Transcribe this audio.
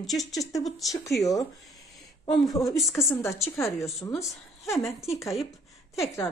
Cırt cırt da bu çıkıyor. O üst kısımda çıkarıyorsunuz. Hemen yıkayıp tekrar.